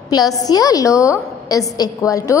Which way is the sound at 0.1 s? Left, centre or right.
Centre.